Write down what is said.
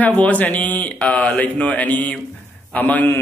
Have watched any like no any among.